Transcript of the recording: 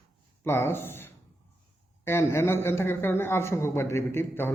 Plus N, N N থাকার কারণে আর সংখ্যক বার ডেরিভেটিভ। তাহলে।